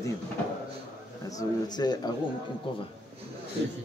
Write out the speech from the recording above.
אז הוא יוצא ערום עם כובע.